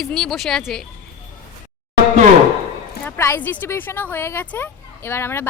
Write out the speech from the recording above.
নিয়ে বসে আছে। প্রাইজ ডিস্ট্রিবিউশনও হয়ে গেছে, এবার আমরা।